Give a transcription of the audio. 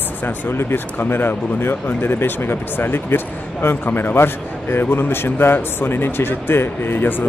Sensörlü bir kamera bulunuyor. Önde de 5 megapiksellik bir ön kamera var. Bunun dışında Sony'nin çeşitli yazılım